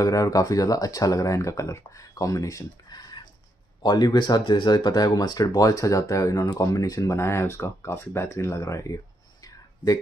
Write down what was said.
लग रहा है और काफ़ी ज़्यादा अच्छा लग रहा है इनका colour combination. Olive के साथ जैसा पता है वो मस्टर्ड बहुत अच्छा जाता है, इन्होंने कॉम्बिनेशन बनाया है उसका, काफ़ी बेहतरीन लग रहा है ये।